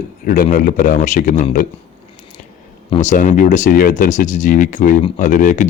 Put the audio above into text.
ഇടങ്ങളിൽ പരാമർശിക്കുന്നുണ്ട്. മൂസാ നബിയുടെ ശരീഅത്തനുസരിച്ച് ജീവിക്കുകയും അതിലേക്ക്